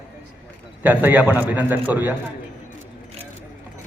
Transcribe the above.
त्याचंही आपण अभिनंदन करूया.